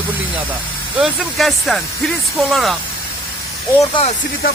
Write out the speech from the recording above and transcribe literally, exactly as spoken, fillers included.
Bu liniyada. Özüm qəsdən, prinsip olaraq orada svetofor.